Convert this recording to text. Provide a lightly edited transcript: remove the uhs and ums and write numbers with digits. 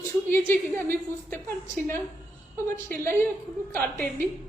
শুকিয়েছে কিনা আমি বুঝতে পারছি না, আমার সেলাই এখনো কাটেনি।